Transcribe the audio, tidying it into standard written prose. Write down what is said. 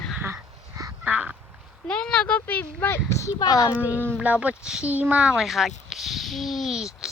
นะคะ อ่ะ นั่นเราก็ไปบ้านที่บ้านเราดิ เราปวดขี้มากเลยค่ะ ขี้